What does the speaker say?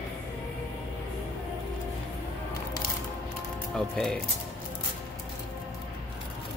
Okay.